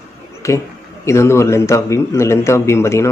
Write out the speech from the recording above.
Okay, இது வந்து ஒரு length of beam. இந்த length of beam பார்த்தீங்கன்னா